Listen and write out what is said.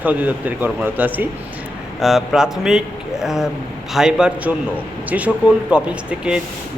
অধিদপ্তরে কর্মরত আছি। প্রাথমিক ভাইবার জন্য যে সকল টপিকস থেকে।